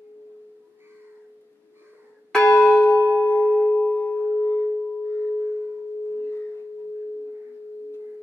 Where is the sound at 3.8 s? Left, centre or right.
Centre.